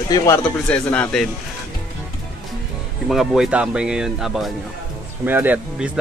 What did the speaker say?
Ito yung kwarto prinsesa natin. Yung mga buhay tambay ngayon, abangan nyo. Mamaya ulit, peace.